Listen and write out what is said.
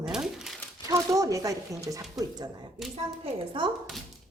펴도 얘가 이렇게 이제 잡고 있잖아요. 이 상태에서.